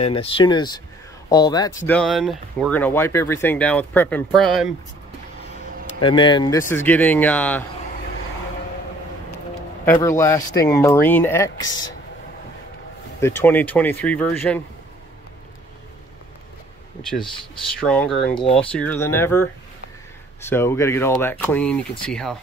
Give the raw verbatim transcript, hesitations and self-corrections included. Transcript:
And as soon as all that's done, we're gonna wipe everything down with Prep and Prime. And then this is getting uh, Everlasting Marine X, the twenty twenty-three version, which is stronger and glossier than ever. So we gotta get all that clean. You can see how